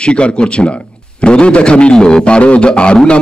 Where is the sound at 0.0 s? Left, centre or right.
Left.